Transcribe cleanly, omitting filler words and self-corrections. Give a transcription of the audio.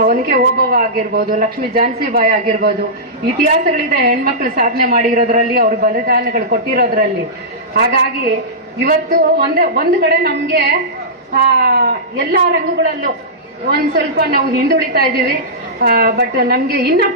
ಒನಕೆ ಓಬವ್ವ ಆಗಿರ್ಬೋದು, ಲಕ್ಷ್ಮೀ ಝಾನ್ಸಿಬಾಯಿ ಆಗಿರ್ಬೋದು, ಇತಿಹಾಸಗಳಿದೆ ಹೆಣ್ಮಕ್ಳು ಸಾಧನೆ ಮಾಡಿರೋದ್ರಲ್ಲಿ, ಅವ್ರ ಬಲಿದಾನಗಳು ಕೊಟ್ಟಿರೋದ್ರಲ್ಲಿ. ಹಾಗಾಗಿ ಇವತ್ತು ಒಂದು ಕಡೆ ನಮಗೆ ಎಲ್ಲ ರಂಗಗಳಲ್ಲೂ ಒಂದು ಸ್ವಲ್ಪ ನಾವು ಹಿಂದುಳಿತಾ ಇದ್ದೀವಿ. ಬಟ್ ನಮಗೆ ಇನ್ನ.